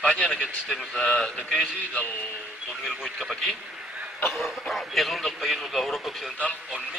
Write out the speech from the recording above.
Espanya, en aquests temps de crisi, del 2008 cap aquí, és un dels països d'Europa Occidental on